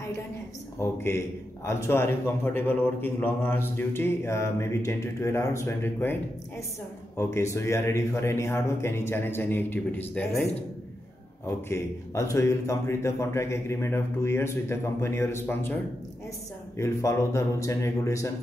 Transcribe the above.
I don't have, sir. Okay. Also, are you comfortable working long hours duty, maybe 10 to 12 hours when required? Yes, sir. Okay, so you are ready for any hard work, any challenge, any activities there, right? Yes, sir. Okay. Also, you will complete the contract agreement of 2 years with the company or sponsor? Yes, sir. You will follow the rules and regulation.